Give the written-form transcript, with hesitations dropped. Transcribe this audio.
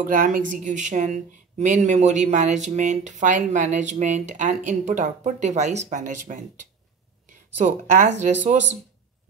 Program execution, main memory management, file management, and input-output device management. So as resource